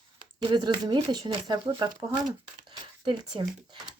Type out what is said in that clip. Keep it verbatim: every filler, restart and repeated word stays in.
І ви зрозумієте, що не все було так погано. Тельці.